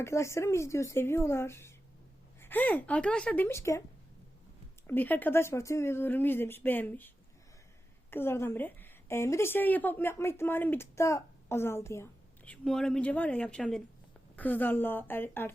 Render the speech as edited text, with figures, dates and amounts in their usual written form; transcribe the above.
Arkadaşlarım izliyor, seviyorlar. He, arkadaşlar demişken bir arkadaş var, tüm videolarımı izlemiş, beğenmiş. Kızlardan biri. Bir de şey yapma ihtimalim bir tık daha azaldı ya. Şu Muharrem İnce var ya, yapacağım dedim. Kızlarla.